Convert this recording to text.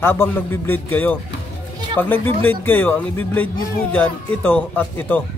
Habang nagbi-blade kayo. Pag nagbi-blade kayo, ang i-blade niyo po dyan, ito at ito.